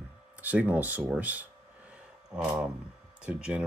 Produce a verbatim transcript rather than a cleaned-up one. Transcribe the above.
signal source um, to generate.